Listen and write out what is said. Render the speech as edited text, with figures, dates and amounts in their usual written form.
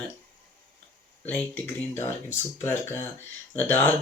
Light green, dark green சூப்பராக இருக்கா? அந்த டார்க்.